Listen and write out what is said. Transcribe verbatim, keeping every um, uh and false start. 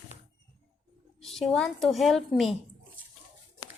She want to help me.